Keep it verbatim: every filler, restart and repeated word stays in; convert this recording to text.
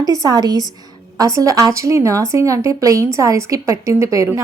ఇలాంటి సారీస్ అసలు యాక్చువల్లీ నార్సింగి అంటే ప్లెయిన్ శారీస్కి పెట్టింది పేరు.